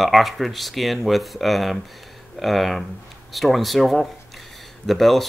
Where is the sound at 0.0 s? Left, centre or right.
Centre.